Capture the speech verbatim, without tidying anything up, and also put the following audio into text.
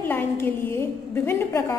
Line के लिए विभिन्न प्रकार।